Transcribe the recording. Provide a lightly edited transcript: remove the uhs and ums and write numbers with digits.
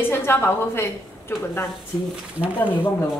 没钱交保护费就滚蛋。难道你忘了我？